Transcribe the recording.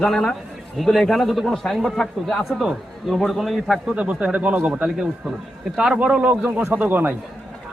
জানে না। যদি এখানে যদি কোনো সাইনবোর্ড থাকতো যে আছে তো, উপরে কোনো ই থাকতো যে বলতে এটা গণকবর, তাহলে কেউ উঠতো না। কিন্তু তারপরেও লোকজন কোনো সতর্ক নাই।